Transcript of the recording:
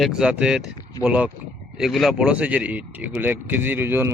এক জাতের ব্লক, এগুলা বড় সাইজের ইট, এগুলো 1 কেজির ওজন।